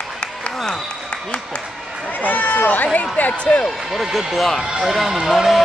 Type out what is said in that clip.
Wow, hate that. I hate that too. What a good block. Right on the money.